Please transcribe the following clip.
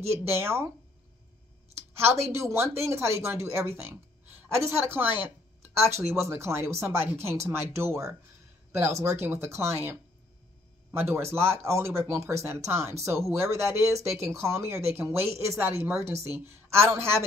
Get down. How they do one thing is how they're going to do everything. I just had a client. Actually, it wasn't a client. It was somebody who came to my door, but I was working with a client. My door is locked. I only work one person at a time. So whoever that is, they can call me or they can wait. It's not an emergency. I don't have